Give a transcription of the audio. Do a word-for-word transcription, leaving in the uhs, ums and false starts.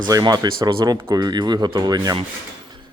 Займатися розробкою і виготовленням.